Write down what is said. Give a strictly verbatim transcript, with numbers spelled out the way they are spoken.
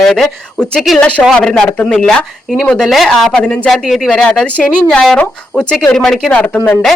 പോയത്. ഉച്ചയ്ക്കുള്ള ഷോ അവർ നടത്തുന്നില്ല. ഇനി മുതൽ പതിനഞ്ചാം തീയതി വരെ, അതായത് ശനി ഞായറും ഉച്ചയ്ക്ക് ഒരു മണിക്ക് നടത്തുന്നുണ്ട്.